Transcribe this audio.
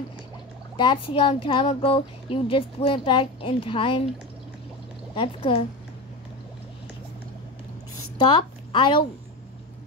That's a long time ago. You just went back in time. That's good. Stop. I don't.